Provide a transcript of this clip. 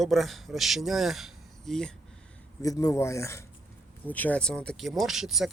Добре розчиняє і відмиває. Получається, воно таке морщиться.